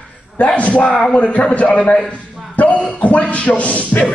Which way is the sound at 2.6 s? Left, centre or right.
Left.